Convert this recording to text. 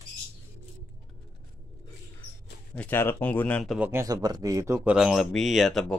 Cara penggunaan teboknya seperti itu kurang lebih ya. Tebok.